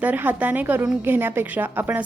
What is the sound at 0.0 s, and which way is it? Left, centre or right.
A woman's voice, right.